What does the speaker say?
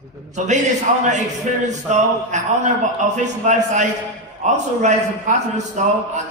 So visit Honor Experience Store and Honor official website, also write the partner store and